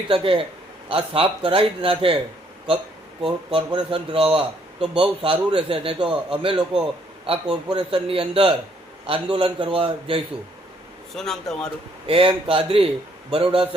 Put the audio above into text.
તકે આ સાફ કરાવી જ નાખે કોર્પોરેશન દ્વારા તો બહુ સારું રહેશે, નહીં તો અમે લોકો આ કોર્પોરેશનની અંદર આંદોલન કરવા જઈશું. શું નામ તમારું? એમ કાદરી, બરોડા.